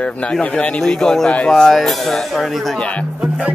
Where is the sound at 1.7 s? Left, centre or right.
Centre.